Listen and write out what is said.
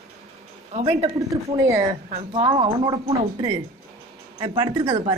அவன்கிட்ட கொடுத்துரு பூனைய. அவன் பாவம், அவனோட பூனை விட்டுரு. அவன் படுத்திருக்கதை பாரு.